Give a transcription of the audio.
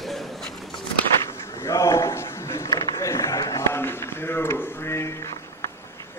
Here we go. 1, 2, 3.